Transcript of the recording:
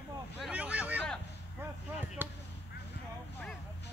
Press, press, don't.